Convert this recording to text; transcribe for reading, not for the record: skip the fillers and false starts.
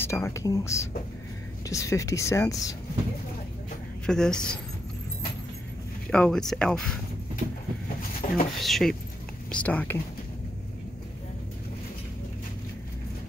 Stockings, just 50 cents for this. Oh, it's elf shaped stocking.